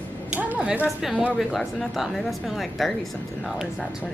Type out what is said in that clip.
I don't know, maybe I spent more Big Lots than I thought. Maybe I spent like 30 something dollars, not 20.